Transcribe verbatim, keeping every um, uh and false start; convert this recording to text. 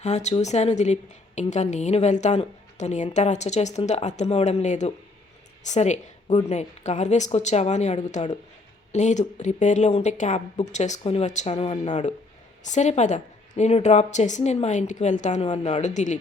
చూశాను దిలీప్, ఇంకా నేను వెళ్తాను, తను ఎంత రచ్చ చేస్తుందో అర్థమవడం లేదు. సరే good night, car వేసుకొచ్చావా అని అడుగుతాడు. లేదు, రిపేర్లో ఉంటే క్యాబ్ బుక్ చేసుకొని వచ్చాను అన్నాడు. సరే పద, నేను డ్రాప్ చేసి నేను మా ఇంటికి వెళ్తాను అన్నాడు దిలీప్.